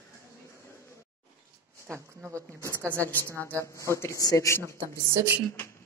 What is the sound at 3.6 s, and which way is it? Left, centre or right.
A woman's voice, left.